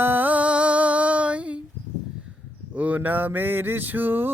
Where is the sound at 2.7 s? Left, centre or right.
Right.